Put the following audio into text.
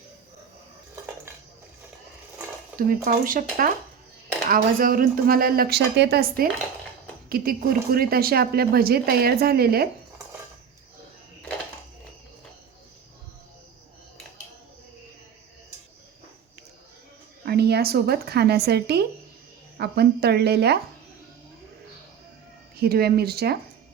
तुम्ही पाहू शकता, आवाजावरून तुम्हाला लक्षात येत असतील किती कुरकुरीत असे आपले भजे तयार झालेले आहेत. आणि यासोबत खाण्यासाठी आपण तळलेल्या हिरव्या मिरच्या.